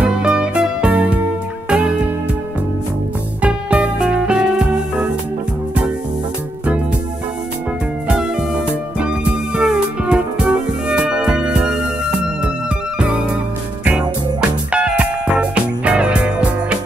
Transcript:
(no speech)